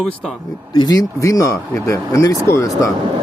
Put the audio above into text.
Стан. І війна йде, а не військовий стан.